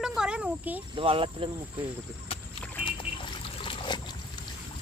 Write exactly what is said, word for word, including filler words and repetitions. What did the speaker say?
കൊറേ നോക്കി. ഇത് വള്ളത്തിലൊന്ന് മുക്കി എടുക്ക്.